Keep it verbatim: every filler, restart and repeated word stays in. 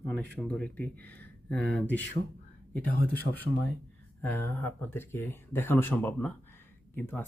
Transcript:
অনেক সুন্দর একটি দৃশ্য। এটা হয়তো সবসময় আপনাদেরকে দেখানো সম্ভব না, কিন্তু।